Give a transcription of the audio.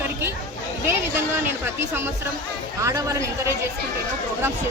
ఇదే విధంగా నేను ప్రతి సంవత్సరం ఆడవాళ్ళని ఎంకరేజ్ చేసుకుంటూ ఎన్నో ప్రోగ్రామ్స్.